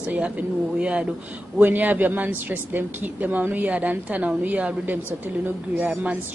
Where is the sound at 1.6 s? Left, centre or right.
Right.